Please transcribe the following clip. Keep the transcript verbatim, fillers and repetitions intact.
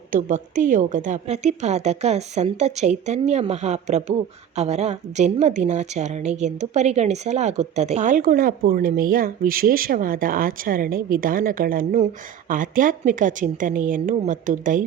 ಮತ್ತು ಭಕ್ತಿಯೋಗದ ಪ್ರತಿಪಾದಕ ಸಂತ ಚೈತನ್ಯ ಮಹಾಪ್ರಭು ಅವರ ಜನ್ಮ ದಿನಾಚರಣೆ ಎಂದು ಪರಿಗಣಿಸಲಾಗುತ್ತದೆ. ಫಾಲ್ಗುಣ ಪೂರ್ಣಿಮೆಯ ವಿಶೇಷವಾದ ಆಚರಣೆ ವಿಧಾನಗಳನ್ನು ಆಧ್ಯಾತ್ಮಿಕ ಚಿಂತನೆಯನ್ನು ಮತ್ತು ದೈವ.